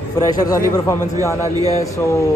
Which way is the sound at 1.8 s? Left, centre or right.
Centre.